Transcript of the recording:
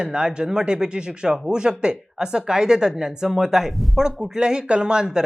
यांना जन्मठेपेची शिक्षा होऊ शकते असं कायदे तज्ज्ञांचं मत आहे. पण कुठल्याही कलमांतर्गत.